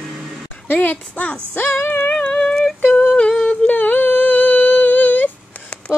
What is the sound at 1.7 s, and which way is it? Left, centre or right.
Music, left.